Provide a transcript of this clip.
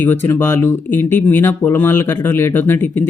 వచ్చిన బాలు, ఏంటి మీనా పూలమాలలు కట్టడం లేట్ అవుతుందని టిఫిన్.